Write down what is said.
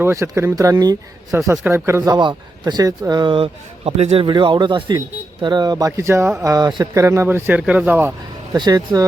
सर्व शेतकरी मित्रांनी सबस्क्राईब करत जावा. तसेच आपले जर व्हिडिओ आवडत असतील तर बाकीच्या शेतकऱ्यांना पण शेअर करत जावा. तसेच.